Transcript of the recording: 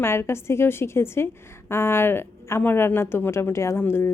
মায়ের কাছ থেকেও শিখেছি। আর আমার রান্না তো মোটামুটি আলহামদুলিল্লাহ।